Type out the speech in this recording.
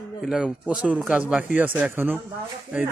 প্রচুর কাজ বাকি আছে এখনো। এই।